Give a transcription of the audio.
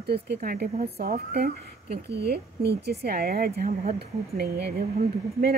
तो इसके कांटे बहुत सॉफ्ट हैं क्योंकि ये नीचे से आया है जहाँ बहुत धूप नहीं है। जब हम धूप में।